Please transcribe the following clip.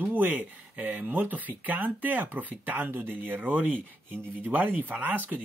2 molto ficcante, approfittando degli errori individuali di Falasco e di